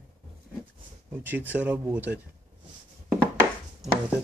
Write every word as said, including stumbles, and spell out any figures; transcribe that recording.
учиться работать. Вот.